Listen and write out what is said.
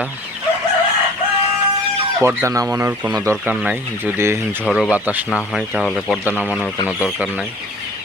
পর্দা নামানোর কোনো দরকার নাই, যদি ঝড়ো বাতাস না হয় তাহলে পর্দা নামানোর কোনো দরকার নাই।